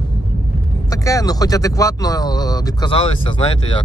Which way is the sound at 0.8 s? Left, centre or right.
Centre.